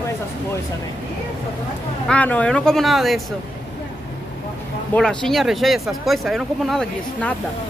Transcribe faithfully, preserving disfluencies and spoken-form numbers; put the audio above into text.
Essas coisas, né? Ah, não, eu não como nada disso. Bolachinha, recheio, essas coisas, eu não como nada disso, nada.